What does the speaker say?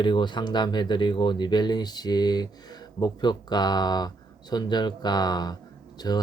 그리고 상담해드리고 리밸런싱, 목표가, 손절가,